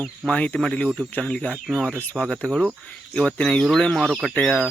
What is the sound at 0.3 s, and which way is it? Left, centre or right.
Speech, left.